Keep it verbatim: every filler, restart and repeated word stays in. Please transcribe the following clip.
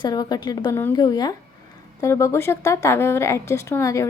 सर्व कटलेट बनवून घेऊया. तर बघू शकता, तव्यावर ॲडजस्ट होणार एवढे.